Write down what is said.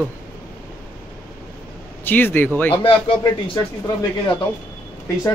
चीज़ देखो भाई। अब मैं आपको अपने टी शर्ट्स की तरफ लेके जाता हूँ। T shirt.